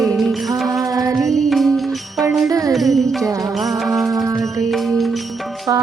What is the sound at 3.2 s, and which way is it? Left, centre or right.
Music, right.